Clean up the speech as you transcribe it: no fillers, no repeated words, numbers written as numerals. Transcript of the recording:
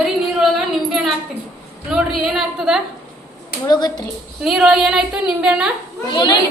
ಬರೀ ನೀರೊಳಗ ನಿಂಬೆಹಣ್ಣು ಹಾಕ್ತೀನಿ ನೋಡ್ರಿ, ಏನಾಗ್ತದ? ಮುಳುಗುತ್ರಿ. ನೀರೊಳಗೆ ಏನಾಯ್ತು? ನಿಂಬೆಹಣ್ಣ.